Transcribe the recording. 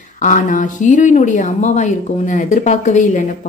ஆனா ஹீரோயினுடைய அம்மாவா இருக்கும்னு எதிர்பார்க்கவே இல்லைன்னு.